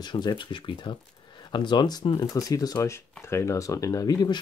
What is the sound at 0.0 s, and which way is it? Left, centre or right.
Speech, left.